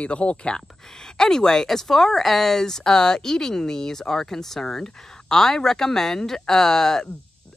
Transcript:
The whole cap. Anyway, as far as eating these are concerned, I recommend